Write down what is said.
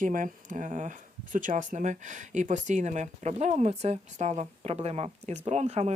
Такими сучасними і постійними проблемами це стала проблема із бронхами.